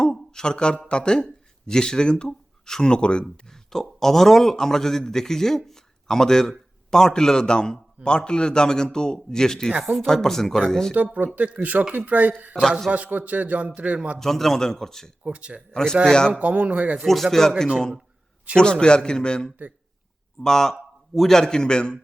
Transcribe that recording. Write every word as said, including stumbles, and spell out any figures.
সরকার তাতে জিএসটিটা কিন্তু শূন্য করে। তো ওভারঅল আমরা যদি দেখি যে আমাদের পাওয়ার টিলারের দাম, পাওয়ার টিলারের দামে কিন্তু জিএসটি এখন তো ফাইভ পার্সেন্ট করে দিয়েছে। এখন তো প্রত্যেক কৃষকই প্রায় চাষবাস করছে যন্ত্রের মাধ্যমে, যন্ত্রের মাধ্যমে করছে। করছে, এটা একদম কমন হয়ে গেছে। এটা তো ফুড স্প্রেয়ার কিনুন, আগে ছিল ছিল না। ফুড স্প্রেয়ার কিনবেন ঠিক। বা উইডার কিনবেন।